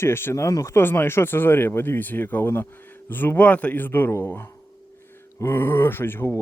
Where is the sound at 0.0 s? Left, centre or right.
Left.